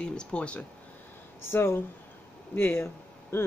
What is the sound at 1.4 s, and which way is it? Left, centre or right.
Speech, left.